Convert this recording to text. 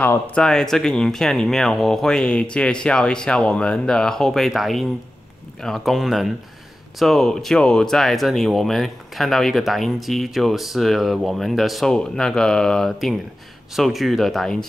好，在这个影片里面，我会介绍一下我们的后背打印功能。就在这里，我们看到一个打印机，就是我们的数据的打印机。